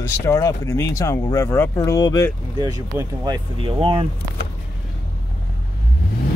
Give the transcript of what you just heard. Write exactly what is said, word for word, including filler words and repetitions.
Start up. In the meantime, we'll rev her up a little bit. And there's your blinking light for the alarm.